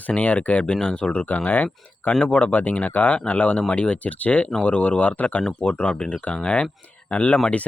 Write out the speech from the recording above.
சினையாக இருக்குது அப்படின்னு வந்து சொல்லியிருக்காங்க. கன்று போட பார்த்தீங்கன்னாக்கா நல்லா வந்து மடி வச்சிருச்சு. இன்னும் ஒரு வாரத்தில் கன்று போட்டுரும் அப்படின்னு இருக்காங்க. நல்ல மடி.